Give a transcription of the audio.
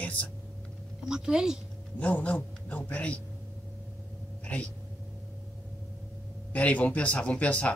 Essa. Eu mato ele? Não, não, não, peraí. Peraí. Peraí, vamos pensar, vamos pensar.